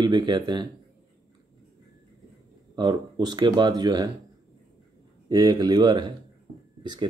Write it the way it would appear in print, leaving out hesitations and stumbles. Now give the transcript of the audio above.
भी कहते हैं। और उसके बाद जो है ये एक लीवर है, इसके।